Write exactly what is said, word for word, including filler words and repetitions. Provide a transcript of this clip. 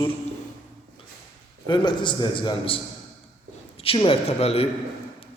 Hörmətli izləyicilərimiz, iki mərtəbəli.